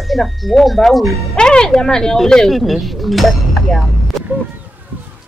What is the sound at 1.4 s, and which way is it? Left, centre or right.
Speech, centre.